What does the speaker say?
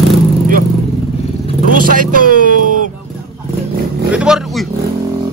Yo. Rusak itu. Itu baru, wih.